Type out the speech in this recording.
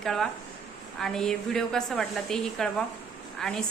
कळवा आणि व्हिडिओ कसा वाटला तेही कळवा आणि.